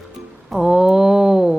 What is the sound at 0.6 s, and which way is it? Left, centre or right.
Speech, centre.